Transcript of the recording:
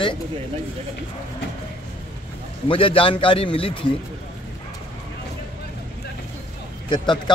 मुझे जानकारी मिली थी कि तत्काल।